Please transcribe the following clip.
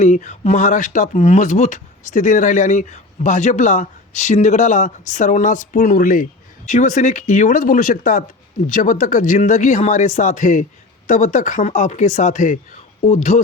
महाराष्ट्रात मजबूत स्थितीने राहिले आणि भाजपला, शिंदेगटाला सर्वांनाच पूर्ण उरले. शिवसैनिक एवढंच बोलू शकतात, जब तक जिंदगी हमारे साथ है, तब तक हम आपके साथ है. उद्धव.